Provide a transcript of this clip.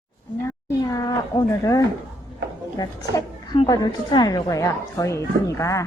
안녕하세요. 오늘은 제가 책 한 권을 추천하려고 해요. 저희 예준이가.